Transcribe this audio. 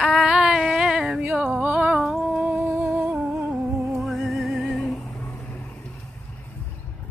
I am your own.